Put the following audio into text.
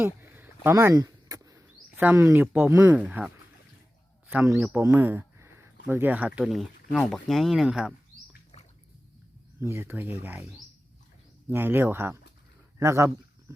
ประมาณ ส่ำนิ้วโป้งมือครับ ส่ำนิ้วโป้งมือ เบิ่งเด้อครับ ตัวนี้เงาบักใหญ่หนึ่งครับ มีแต่ตัวใหญ่ๆ ใหญ่เร็วครับ แล้วก็